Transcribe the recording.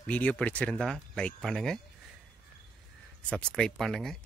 Video பிடிச்சிருந்தா like பண்ணுங்கள், subscribe பண்ணுங்கள்.